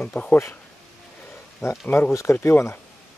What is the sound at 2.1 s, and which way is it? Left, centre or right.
Speech, left.